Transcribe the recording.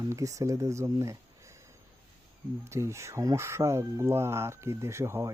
খানকির ছেলেদের জন্যে যে সমস্যাগুলা আর কি দেশে হয়।